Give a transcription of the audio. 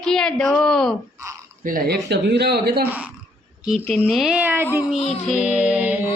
किया दो. પેલા એક તો પીવરાવો કેતો. कितने आदमी थे?